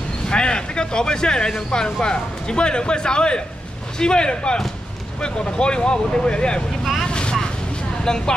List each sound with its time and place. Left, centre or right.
0.3 s a man's voice: left
7.1 s vehicle: left
8.0 s speech: centre